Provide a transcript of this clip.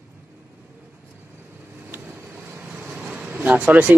Nah, solusi.